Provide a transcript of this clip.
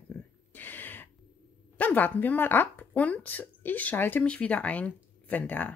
Dann warten wir mal ab und ich schalte mich wieder ein, wenn der